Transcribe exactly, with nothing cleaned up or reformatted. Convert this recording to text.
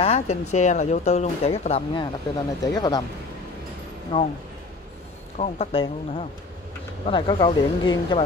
Trên xe là vô tư luôn, chạy rất là đầm nha, đặc biệt là này chạy rất là đầm, ngon, có công tắc đèn luôn nè không. Cái này có câu điện riêng cho bà.